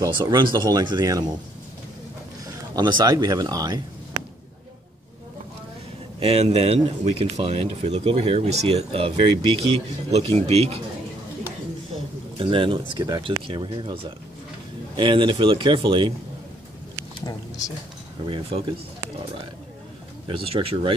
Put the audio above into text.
Well, so it runs the whole length of the animal. On the side, we have an eye. And then we can find, if we look over here, we see a very beaky looking beak. And then let's get back to the camera here. How's that? And then if we look carefully, are we in focus? All right. There's a structure right